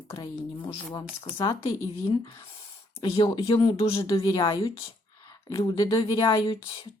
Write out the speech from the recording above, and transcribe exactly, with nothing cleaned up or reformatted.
Україні, можу вам сказати, і він, йо- йому дуже довіряють, люди довіряють.